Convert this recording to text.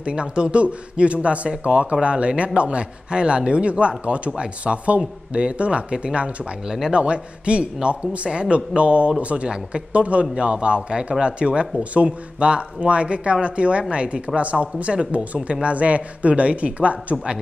Tính năng tương tự như chúng ta sẽ có camera lấy nét động này, hay là nếu như các bạn có chụp ảnh xóa phông đấy, tức là cái tính năng chụp ảnh lấy nét động ấy, thì nó cũng sẽ được đo độ sâu chụp ảnh một cách tốt hơn nhờ vào cái camera TOF bổ sung. Và ngoài cái camera TOF này thì camera sau cũng sẽ được bổ sung thêm laser, từ đấy thì các bạn chụp ảnh.